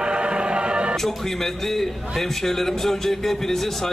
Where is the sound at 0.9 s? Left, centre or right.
Centre.